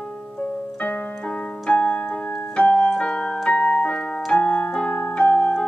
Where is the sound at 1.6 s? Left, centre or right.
Left.